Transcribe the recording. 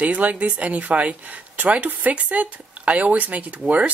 Days like this, and if I try to fix it, I always make it worse.